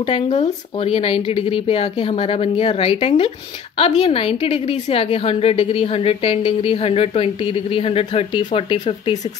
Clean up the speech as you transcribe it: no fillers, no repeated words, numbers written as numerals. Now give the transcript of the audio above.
Angles, और ये 90 degree पे आके हमारा बन गया राइट एंगल। अब ये 90 डिग्री से आगे 100 degree, 110 degree, 120 degree, 130, 40, 50, 60।